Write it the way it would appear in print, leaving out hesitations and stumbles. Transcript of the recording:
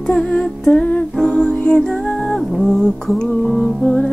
手のひらを凍ら。